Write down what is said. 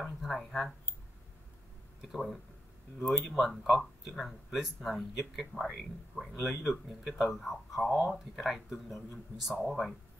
Như thế này ha. Thì các bạn lưu ý với mình có chức năng list này giúp các bạn quản lý được những cái từ học khó, thì cái đây tương tự như một quyển sổ vậy.